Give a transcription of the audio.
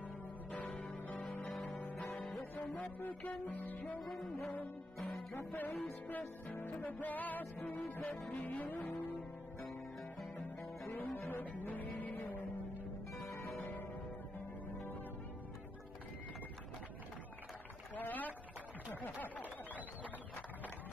Yes, I'm up against your window, my face pressed to the glass. Please let me in. Please let me in. All right.